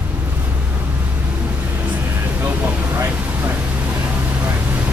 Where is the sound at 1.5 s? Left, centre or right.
Right.